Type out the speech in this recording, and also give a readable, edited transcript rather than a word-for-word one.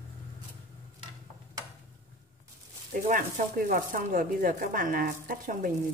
Thì các bạn sau khi gọt xong rồi, bây giờ các bạn là cắt cho mình.